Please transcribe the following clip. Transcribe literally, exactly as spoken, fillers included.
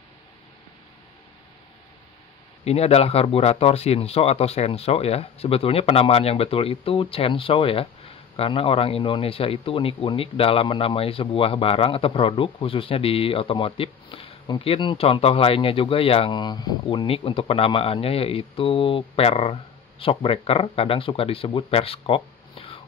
Ini adalah karburator Shinso atau Senso ya. Sebetulnya penamaan yang betul itu Censo ya. Karena orang Indonesia itu unik-unik dalam menamai sebuah barang atau produk, khususnya di otomotif. Mungkin contoh lainnya juga yang unik untuk penamaannya yaitu per shockbreaker, kadang suka disebut perskok.